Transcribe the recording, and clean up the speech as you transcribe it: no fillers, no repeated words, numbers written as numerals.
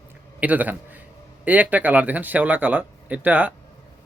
এটা দেখেন, এই একটা কালার দেখেন, শ্যাওলা কালার। এটা।